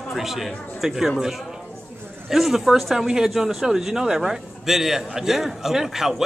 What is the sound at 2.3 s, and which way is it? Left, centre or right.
A man's voice, centre.